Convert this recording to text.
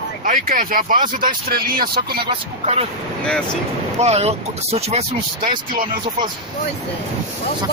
Aí, Kevin, a base da estrelinha, só que o negócio que o cara... Né, assim? Pá, se eu tivesse uns 10 km eu fazia. Pois é. Só.